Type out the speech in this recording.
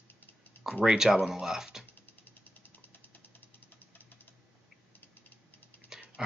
Great job on the left. All